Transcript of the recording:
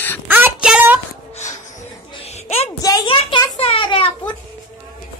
आज चलो एक जगह कैसा है रे अपन।